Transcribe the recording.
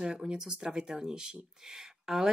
O něco stravitelnější. Ale